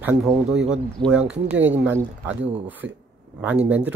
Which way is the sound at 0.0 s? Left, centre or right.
Centre.